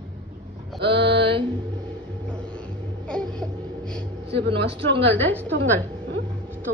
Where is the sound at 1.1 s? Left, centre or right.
Right.